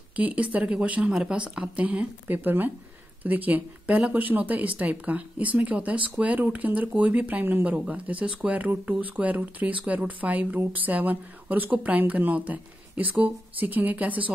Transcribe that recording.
कि इस तरह के क्वेश्चन हमारे पास आते हैं पेपर में। तो देखिए, पहला क्वेश्चन होता है इस टाइप का। इसमें क्या होता है, स्क्वायर रूट के अंदर कोई भी प्राइम नंबर होगा, जैसे square root 2, square root 3, square root 5, root 7, और उसको प्राइम करना होता है। इसको सीखेंगे कैसे।